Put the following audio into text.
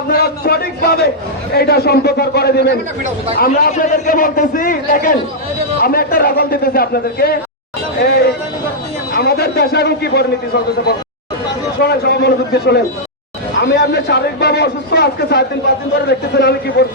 আপনারা সঠিকভাবে এটা সম্প্রচার করে দিবেন। আমরা আপনাদেরকে বলতেছি, দেখেন আমি একটা রেজাল্ট দিতেছি আপনাদেরকে। এই আমাদের দেশে এখন কি পরিণতি চলতেছে শোনেন, সবাই মনোযোগ দিয়ে শোনেন। আমি আপনি শারীরিকভাবে অসুস্থ, আজকে 4 দিন 5 দিন ধরে দেখতেছেন আমি কি।